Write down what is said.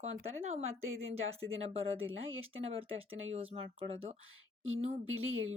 ಅಂತಾರೆ. ನಾವು ಮತ್ತೆ ಇದನ್ನು ಜಾಸ್ತಿ ದಿನ ಬರೋದಿಲ್ಲ, ಎಷ್ಟು ದಿನ ಬರುತ್ತೆ ಅಷ್ಟು ದಿನ ಯೂಸ್ ಮಾಡ್ಕೊಳ್ಳೋದು. ಇನ್ನು ಬಿಳಿ ಎಳ್ಳು.